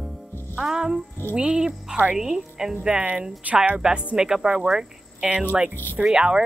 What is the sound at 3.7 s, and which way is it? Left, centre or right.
Speech, centre.